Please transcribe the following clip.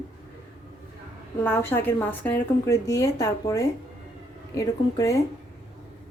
লাউ শাকের মাঝখানে এরকম করে দিয়ে তারপরে এরকম করে।